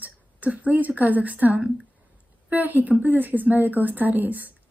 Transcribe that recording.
to flee to Kazakhstan, where he completed his medical studies.